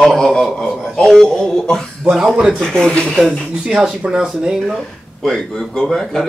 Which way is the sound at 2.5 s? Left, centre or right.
Centre.